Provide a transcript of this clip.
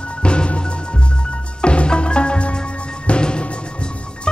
(no speech)